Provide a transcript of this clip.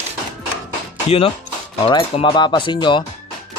Yun, no? Alright, kung mapapansin nyo,